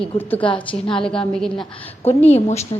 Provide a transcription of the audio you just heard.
గుర్తుగా చిహ్నాలుగా మిగిలిన కొన్ని ఎమోషనల్.